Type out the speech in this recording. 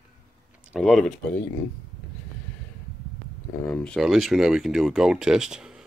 A lot of it's been eaten. So at least we know we can do a gold test.